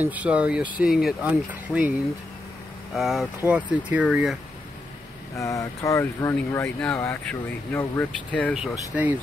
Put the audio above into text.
And so you're seeing it uncleaned. Cloth interior. Car is running right now, actually. No rips, tears, or stains.